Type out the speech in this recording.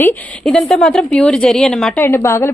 ఇదంతా మాత్రం ప్యూర్ జరీ అనమాట. అండ్ బాగా.